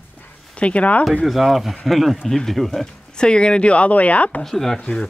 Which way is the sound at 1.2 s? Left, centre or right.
Centre.